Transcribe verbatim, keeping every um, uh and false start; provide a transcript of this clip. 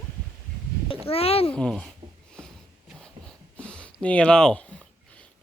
เล่น อืม นี่ไงเรา